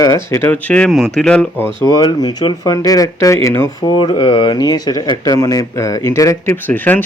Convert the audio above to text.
সেটা হচ্ছে মতিলাল অসওয়াল মিউচুয়াল ফান্ডের একটা NO4 নিয়ে সেটা একটা মানে ইন্টারাক্টিভ সেশন।